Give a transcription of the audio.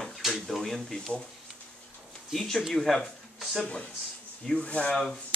3 billion people. Each of you have siblings. You have